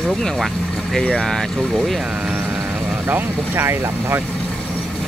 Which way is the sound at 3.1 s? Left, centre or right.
Right.